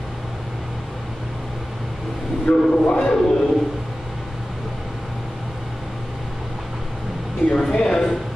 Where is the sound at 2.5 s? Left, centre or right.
Left.